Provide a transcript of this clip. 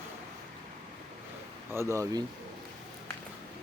Hadi abi.